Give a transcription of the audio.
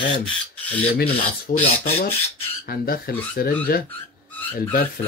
اليمين العصفور يعتبر. هندخل السرنجة البلف.